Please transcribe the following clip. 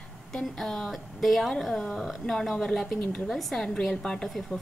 Then they are non-overlapping intervals, and real part of f of